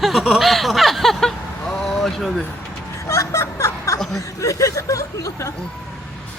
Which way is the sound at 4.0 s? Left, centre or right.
Centre.